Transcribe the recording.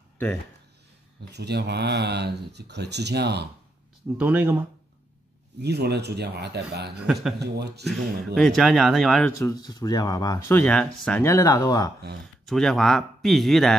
对。竹节花这可值钱啊！你懂那个吗？你说那竹节花带板，我激动了。给你讲讲，咱就还是竹节花吧。首先，3年的大头啊，竹节花必须得。